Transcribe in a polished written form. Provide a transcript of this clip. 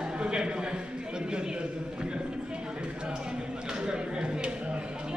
Good, good, good.